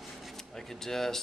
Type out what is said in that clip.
I could just